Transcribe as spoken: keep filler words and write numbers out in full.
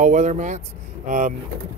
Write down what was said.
All-weather mats. Um,